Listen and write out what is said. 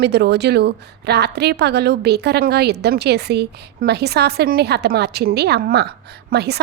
9 రోజులు రాత్రి పగలు భీకరంగా యుద్ధం చేసి మహిషాసురుడిని హతమార్చింది అమ్మ.